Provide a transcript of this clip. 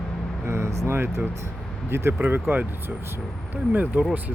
Знаєте, от діти привикають до цього всього. Та й ми, дорослі.